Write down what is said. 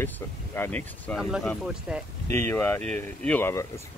Next. So, I'm looking forward to that. Yeah, you are. Yeah, you'll love it. It's